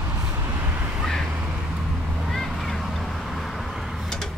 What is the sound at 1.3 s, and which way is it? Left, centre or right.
Vehicle, right.